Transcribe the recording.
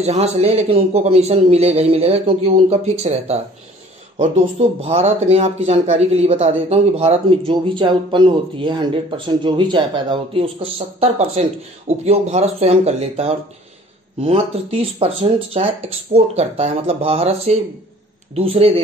जहाँ से लें, लेकिन उनको कमीशन मिलेगा ही मिलेगा, क्योंकि वो उनका फिक्स रहता है। और दोस्तों भारत में आपकी जानकारी के लिए बता देता हूँ कि भारत में जो भी चाय उत्पन्न होती है, 100% जो भी चाय पैदा होती है उसका 70% उपयोग भारत स्वयं कर लेता है और मात्र 30% चाय एक्सपोर्ट करता है, मतलब भारत से दूसरे।